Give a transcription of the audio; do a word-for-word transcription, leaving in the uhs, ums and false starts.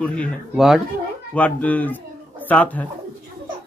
ही है। Ward ward सात है।